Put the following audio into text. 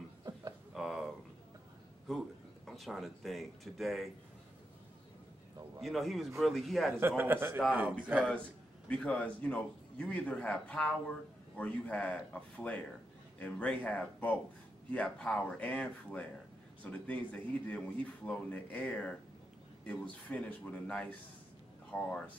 Who I'm trying to think today. Nobody. You know, he had his own style because you know, you either had power or you had a flair, and Ray had both. He had power and flair. So the things that he did when he flowed in the air, it was finished with a nice hard